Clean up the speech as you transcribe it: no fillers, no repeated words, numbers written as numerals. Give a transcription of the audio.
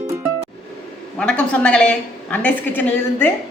வணக்கம் சொந்தங்களே, அன்னைஸ் கிச்சனிலிருந்து.